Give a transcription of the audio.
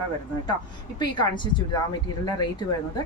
വരുന്നത് കേട്ടോ. ഇപ്പോൾ ഈ കാണിച്ച ചുരിദാർ മെറ്റീരിയലിന്റെ റേറ്റ് വരുന്നത്.